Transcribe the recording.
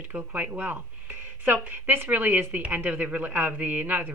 Go quite well. So this really is the end of the not the